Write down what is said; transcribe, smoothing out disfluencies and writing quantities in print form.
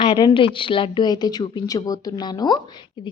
Iron rich laddu అయితే చూపించబోతున్నాను. ఇది.